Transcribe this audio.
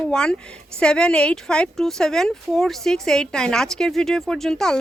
01785274689। আজকের ভিডিও পর্যন্ত। আল্লাহ।